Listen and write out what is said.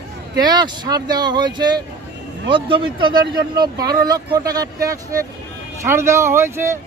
Tax ছাড় দেওয়া হয়েছে। মধ্যবিত্তদের জন্য 12 লক্ষ টাকার ট্যাক্সের ছাড় দেওয়া হয়েছে।